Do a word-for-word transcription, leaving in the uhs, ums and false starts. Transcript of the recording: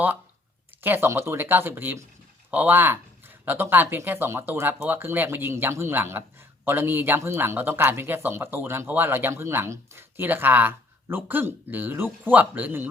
แค่ สอง ประตูใน เก้าสิบนาที เพราะว่าเราต้องการเพียงแค่ สอง ประตูนะครับ เพราะว่าครึ่งแรกมายิงย้ำครึ่งหลังครับ กรณีย้ำครึ่งหลังเราต้องการเพียงแค่ สอง ประตูนะเพราะว่าเราย้ำครึ่งหลังที่ราคาลูกครึ่งหรือลูกควบหรือ หนึ่ง